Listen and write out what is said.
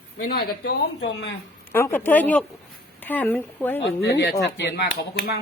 ไม่น้อยก็จมจมมา เอากระเทยยก ถ้ามันคุ้ย ออสเตรเลียชัดเจนมากขอบพระคุณมาก.